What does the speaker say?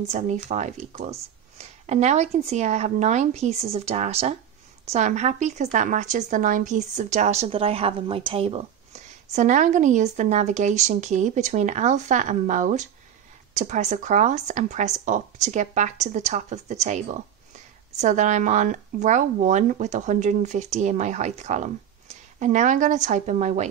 75 equals. And now I can see I have 9 pieces of data. So I'm happy because that matches the 9 pieces of data that I have in my table. So now I'm going to use the navigation key between alpha and mode to press across and press up to get back to the top of the table, so that I'm on row 1 with 150 in my height column. And now I'm going to type in my weight.